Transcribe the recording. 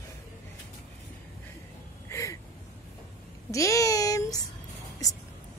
James.